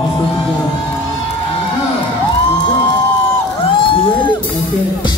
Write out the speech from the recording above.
You ready? Okay.